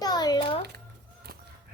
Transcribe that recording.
ഉള്ളൂ.